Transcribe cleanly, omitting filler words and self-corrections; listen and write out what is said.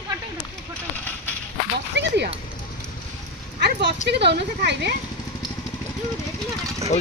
ବସିକି ଦିଅ। ଆରେ ବସିକି ଦଉନ, ସେ ଖାଇବେ।